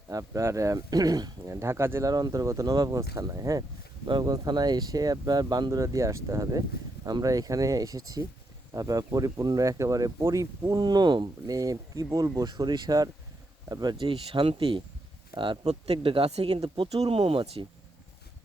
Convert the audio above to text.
আপনার ঢাকা জেলার অন্তর্গত নবাবগঞ্জ থানায়। হ্যাঁ, নবাবগঞ্জ থানায় এসে আপনার বান্দুরা দিয়ে আসতে হবে। আমরা এখানে এসেছি, আপনার পরিপূর্ণ, একেবারে পরিপূর্ণ, মানে কি বলবো, সরিষার আপনার যেই শান্তি, আর প্রত্যেকটা গাছে কিন্তু প্রচুর মৌমাছি।